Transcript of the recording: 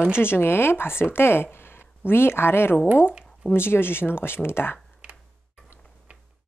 연주 중에 봤을 때 위아래로 움직여 주시는 것입니다.